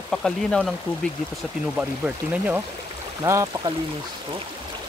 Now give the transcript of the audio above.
Napakalinaw ng tubig dito sa Tinuba River. Tingnan nyo, oh. Napakalinis. Oh.